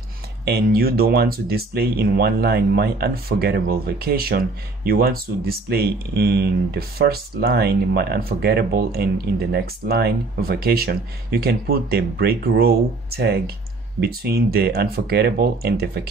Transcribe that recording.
And you don't want to display in one line my unforgettable vacation, you want to display in the first line my unforgettable and in the next line vacation, you can put the break row tag between the unforgettable and the vacation.